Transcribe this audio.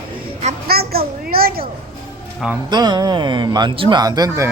아빠가 울려줘. 안 돼. 만지면 안 된대.